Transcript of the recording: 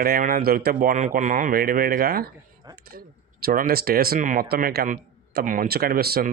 ఇక్కడ ఏమైనా దొరికితే బాగుండు అనుకున్నాం వేడివేడిగా. చూడండి స్టేషన్ మొత్తం మీకు ఎంత మంచు కనిపిస్తుందో.